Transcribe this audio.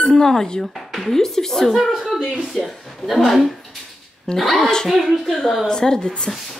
Знаю. Боюсь і все. Оце розходився. Давай. Не хоче. Кажу, сказала. Сердиться.